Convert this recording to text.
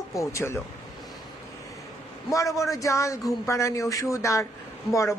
পৌঁছল। বড় বড় জাল, ঘুমপাড়ানি ওষুধ আর বড়